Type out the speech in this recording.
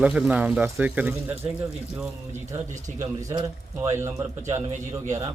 فیر نام دس دیو اک واری۔ Gurvinder Singh, VPO Majitha, district Amritsar, mobile number 95011۔